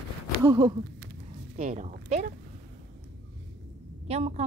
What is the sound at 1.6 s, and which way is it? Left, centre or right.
Speech, right.